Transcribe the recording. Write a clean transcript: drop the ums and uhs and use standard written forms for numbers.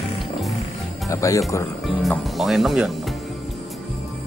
Bapak ya gur 6, wong 6 ya 6.